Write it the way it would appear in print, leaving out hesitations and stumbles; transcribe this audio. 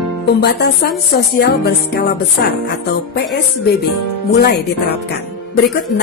Pembatasan sosial berskala besar atau PSBB mulai diterapkan. Berikut.